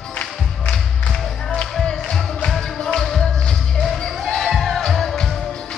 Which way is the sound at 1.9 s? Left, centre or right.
Centre.